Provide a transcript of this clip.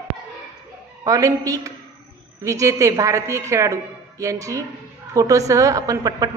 Olympic विजेते भारतीय खेळाडू यांची फोटोसह आपण पटपट.